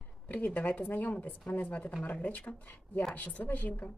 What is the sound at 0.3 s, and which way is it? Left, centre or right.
A woman's voice, left.